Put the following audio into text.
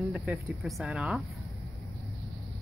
To 50% off.